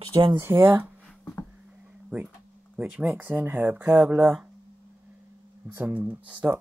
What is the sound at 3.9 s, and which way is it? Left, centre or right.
Speech, centre.